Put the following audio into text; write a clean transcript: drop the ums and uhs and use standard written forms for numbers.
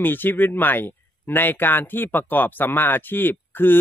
มีชีวิตใหม่ในการที่ประกอบสัมมาอาชีพคือ